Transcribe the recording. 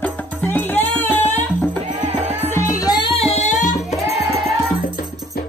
Say yeah! Say yeah!